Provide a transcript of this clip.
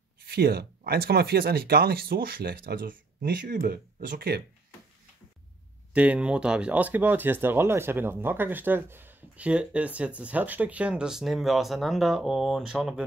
4. 1,4 ist eigentlich gar nicht so schlecht, also nicht übel, ist okay. Den Motor habe ich ausgebaut, hier ist der Roller, ich habe ihn auf den Hocker gestellt. Hier ist jetzt das Herzstückchen, das nehmen wir auseinander und schauen, ob wir